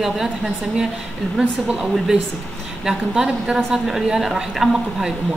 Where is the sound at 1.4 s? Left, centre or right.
Right.